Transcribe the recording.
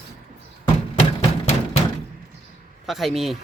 ถ้าใครมี